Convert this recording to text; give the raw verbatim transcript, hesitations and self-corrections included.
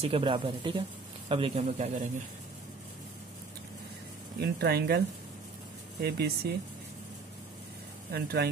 के बराबर है, ठीक है। अब देखिए हम लोग क्या करेंगे, in triangle A B C and triangle.